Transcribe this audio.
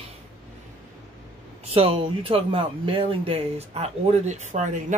So you talking about mailing days. I ordered it Friday night.